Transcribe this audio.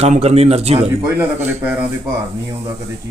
کم کرن دی انرجی ودھ گئی۔ پہلاں تاں کدے پیراں تے بھار نہیں آؤندا کدے۔